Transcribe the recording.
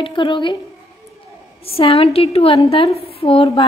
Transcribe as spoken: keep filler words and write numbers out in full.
करोगे seventy two अंदर four बाहर।